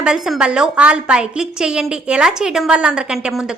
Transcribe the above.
Bell సింబల్లో all పై click చేయండి. ఇలా చేయడం వల్ల అందరికంటే ముందు.